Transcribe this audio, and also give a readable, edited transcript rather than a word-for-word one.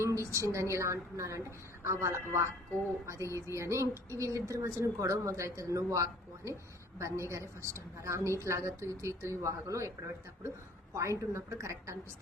ఇచ్చిందని ఇలా అంటున్నారంటే వాళ్ళ వాక్కు అది ఇది అని వీళ్ళిద్దరి మధ్యన గొడవ మొదలవుతుంది. నువ్వు వాక్కు అని బన్నీ గారే ఫస్ట్ అన్నారు. ఆ నీటిలాగా తుయ్యి తుయ్యి తుయ్యి వాగను, ఎప్పుడు పడితే అప్పుడు పాయింట్ ఉన్నప్పుడు కరెక్ట్ అనిపిస్తుంది.